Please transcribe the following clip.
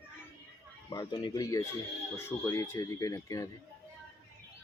બહાર તો નીકળી ગયા છીએ, પણ શું કરીએ છીએ હજી કંઈ નક્કી નથી.